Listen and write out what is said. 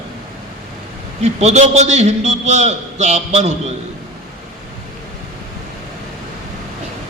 की पदोपदी हिंदुत्वाचा अपमान होतोय.